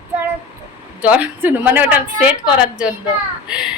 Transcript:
জড়ার জন্য, মানে ওটা সেট করার জন্য।